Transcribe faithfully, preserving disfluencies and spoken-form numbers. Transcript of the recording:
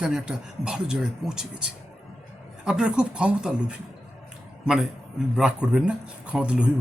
আমি একটা ভালো জায়গায় পৌঁছে গেছি। আপনারা খুব ক্ষমতা লোভী, মানে রাগ করবেন না, ক্ষমতা লোভী।